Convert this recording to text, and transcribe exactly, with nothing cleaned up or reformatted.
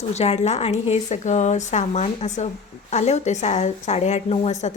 उजाडला आणि हे सगळं सामान असं आले होते सा साडेआठ नऊ वाजता.